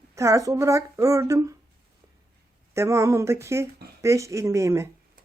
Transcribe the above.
Ters olarak ördüm. Devamındaki 5 ilmeğimi.